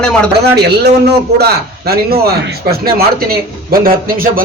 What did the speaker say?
ಮಾಡಿ ಎಲ್ಲವನ್ನೂ ಕೂಡ ನಾನಿನ್ನೂ ಸ್ಪಷ್ಟನೆ ಮಾಡ್ತೀನಿ. ಬಂದು 10 ನಿಮಿಷ.